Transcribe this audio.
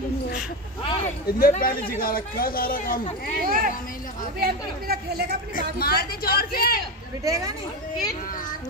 इतने पहले सिखा रखा है सारा काम। खेलेगा अपनी मार दे जोर से, पिटेगा नहीं।